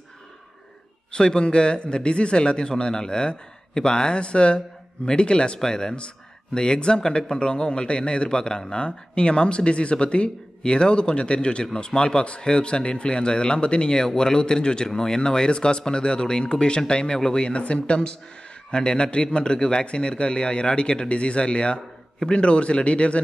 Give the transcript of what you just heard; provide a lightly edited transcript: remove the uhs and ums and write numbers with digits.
So இப்போ இங்கே இந்த டிசீஸ் எல்லாத்தையும் சொன்னதுனால இப்போ as a medical அஸ்பைரன்ஸ் இந்த எக்ஸாம் கண்டக்ட் பண்ணுறவங்க உங்கள்கிட்ட என்ன எதிர்பார்க்குறாங்கன்னா, நீங்கள் மம்ஸ் டிசீஸை பற்றி ஏதாவது கொஞ்சம் தெரிஞ்சு வச்சிருக்கணும். Small pox, herpes and influenza இதெல்லாம் பற்றி நீங்கள் ஓரளவு தெரிஞ்சு வச்சிருக்கணும். என்ன வைரஸ் காஸ் பண்ணுது, அதோட இன்குபேஷன் டைம் எவ்வளவு, என்ன சிம்டம்ஸ் அண்ட் என்ன ட்ரீட்மெண்ட் இருக்குது, வேக்சின் இருக்கா இல்லையா, எராடிகேட்டட் டிசீஸாக இல்லையா, இப்படின்ற ஒரு சில டீட்டெயில்ஸை.